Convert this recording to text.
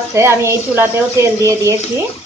আমি এই চুলাতেও তেল দিয়ে দিয়েছি।